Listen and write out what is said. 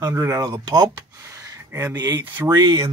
out of the pump, and the 8.3 and